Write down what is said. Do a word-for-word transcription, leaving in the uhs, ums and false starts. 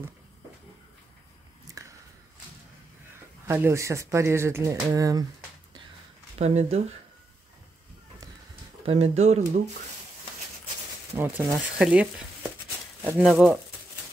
Халил сейчас порежет э, помидор. Помидор, лук. Вот у нас хлеб одного.